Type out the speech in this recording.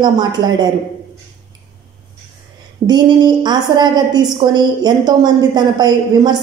మాట్లాడారు. దీనిని ఆసరాగా తీసుకొని ఎంతోమంది తనపై విమర్శ.